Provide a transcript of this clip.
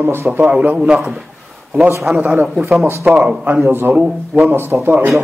وما استطاعوا له نقبا. الله سبحانه وتعالى يقول فما استطاعوا أن يظهروه وما استطاعوا له.